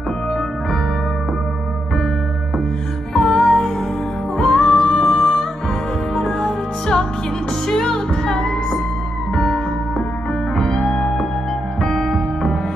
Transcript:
Why are you talking to the past?